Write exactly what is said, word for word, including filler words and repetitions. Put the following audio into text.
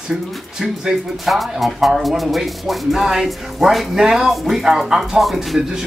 To Tuesdays with Ty on Power one oh eight point nine. Right now, we are. I'm talking to the district.